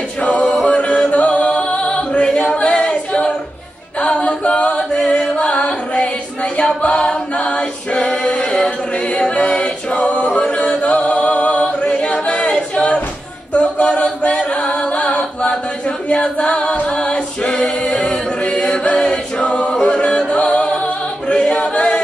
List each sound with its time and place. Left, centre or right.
0.4 s a capella: centre
0.7 s music: left
2.5 s a capella: left
16.1 s singing: left
16.8 s a capella: left